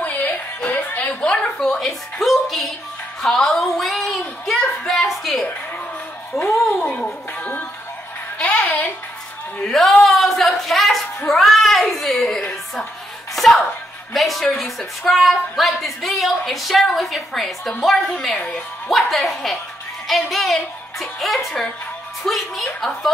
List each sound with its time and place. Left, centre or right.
0.0 s music: left
1.2 s a woman's voice: centre
6.9 s speech: left
8.4 s music: centre
9.6 s speech: centre
13.4 s music: centre
14.1 s a woman's voice: centre